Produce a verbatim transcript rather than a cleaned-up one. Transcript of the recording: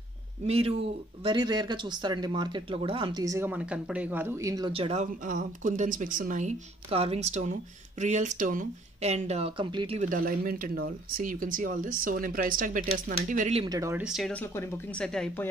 మీరు వెరీ రేర్గా చూస్తారండి మార్కెట్లో కూడా, అంత ఈజీగా మనకు కనపడే కాదు. ఇందులో జడా కుందన్స్ మిక్స్ ఉన్నాయి, carving stone, real stone and completely with alignment and all. See, you can see all this. So నేను price tag పెట్టేస్తున్నానండి, very limited. Already స్టేటస్లో కొన్ని బుకింగ్స్ అయితే అయిపోయాయి.